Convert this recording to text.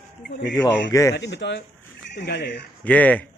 Niki wau nggih. Berarti betul tunggale. Nggih.